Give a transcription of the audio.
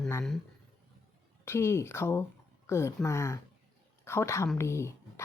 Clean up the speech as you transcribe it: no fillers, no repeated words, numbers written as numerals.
นั้น ที่เขาเกิดมา เขาทำดี